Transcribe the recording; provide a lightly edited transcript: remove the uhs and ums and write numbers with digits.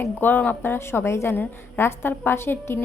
গরম আপনারা সবাই জানেন। রাস্তার পাশে টিনের।